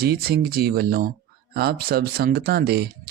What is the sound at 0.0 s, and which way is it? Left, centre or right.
Speech, right.